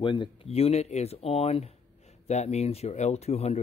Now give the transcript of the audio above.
When the unit is on, that means your L200